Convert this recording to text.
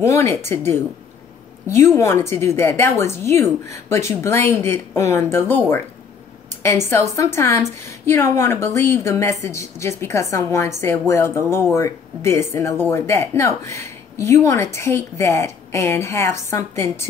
Wanted to do. You wanted to do that. That was you, but you blamed it on the Lord. And so sometimes you don't want to believe the message just because someone said, well, the Lord this and the Lord that. No, you want to take that and have something to